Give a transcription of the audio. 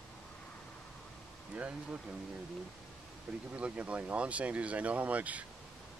Yeah, he's looking here, dude. But he could be looking at the lightning. All I'm saying, dude, is I know how much.